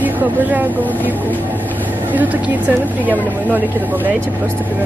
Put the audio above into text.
Обожаю голубику. И тут такие цены приемлемые. Нолики добавляйте просто примерно.